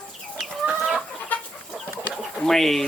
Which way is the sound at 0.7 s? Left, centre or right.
Centre.